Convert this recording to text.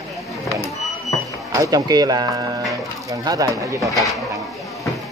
Ở trong kia là gần hết rồi, A Di Đà Phật.